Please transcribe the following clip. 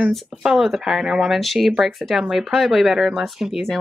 Follow the Pioneer Woman. She breaks it down probably way better and less confusing.